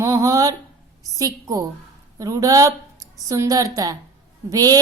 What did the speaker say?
મોહર, સિક્કો. રૂડપ, સુંદરતા. ભેદ.